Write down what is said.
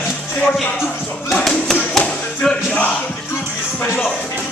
Four again. 1, 2, 3, 4. Good job. Go low.